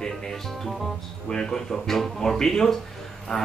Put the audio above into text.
The next 2 months. We are going to upload more videos.